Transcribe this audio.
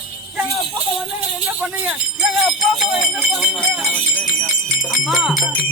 எங்க அப்பா அம்மா வந்தாங்க என்ன பண்ணீங்க? எங்க அப்பா அம்மா என்ன பண்ணீங்க? அம்மா.